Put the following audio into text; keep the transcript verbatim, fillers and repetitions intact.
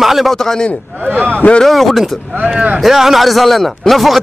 Macallin baa u taqaaniin, Nairobi ku dhinta. Ilaah ha naxariisaan leenaha naf.